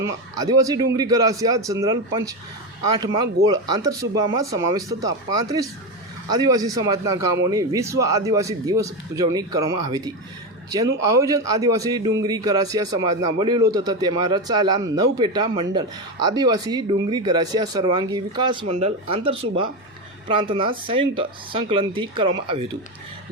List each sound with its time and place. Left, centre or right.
0.0 s a man's voice: centre
3.8 s a man's voice: centre